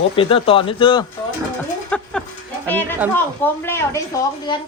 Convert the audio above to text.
โอ้ เป็นแต่ตอนนี้ซื่อ ตอนหมู แม่นั่นท้องกลมแล้วได้ 2 เดือน